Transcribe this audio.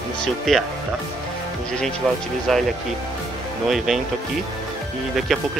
No seu PA, tá? Hoje a gente vai utilizar ele aqui no evento aqui e daqui a pouco.